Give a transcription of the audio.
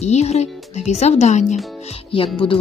Ігри, нові завдання, як будувати.